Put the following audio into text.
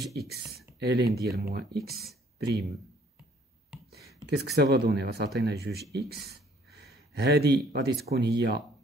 X ln ديال moins x prime. Qu'est-ce que ça va donner? غتعطينا جوج x، هادي غادي تكون هي.